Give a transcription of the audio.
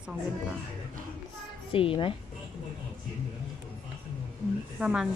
2 เดือนกว่า 4ไหม ประมาณ